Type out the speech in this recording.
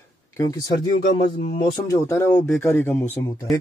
क्योंकि सर्दियों का मौसम जो होता है ना, वो बेकारी का मौसम होता है।